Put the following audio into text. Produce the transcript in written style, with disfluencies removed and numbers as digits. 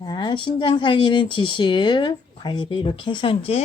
자, 신장 살리는 지실 관리를 이렇게 해서 이제.